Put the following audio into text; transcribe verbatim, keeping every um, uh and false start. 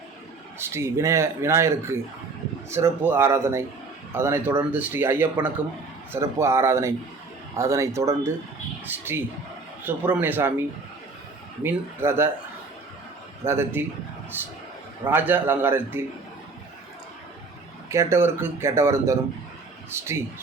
ஸ்ரீ விநாய விநாயகருக்கு சிறப்பு ஆராதனை. அதனைத் தொடர்ந்து ஸ்ரீ ஐயப்பனுக்கும் சிறப்பு ஆராதனை. அதனைத் தொடர்ந்து ஸ்ரீ சுப்பிரமணிய சாமி மின் ரத ரதத்தில் ராஜ அலங்காரத்தில் கேட்டவருக்கு கேட்டவரம் தரும் ஸ்ரீ.